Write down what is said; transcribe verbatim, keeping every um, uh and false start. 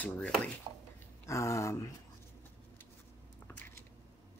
Really. Um,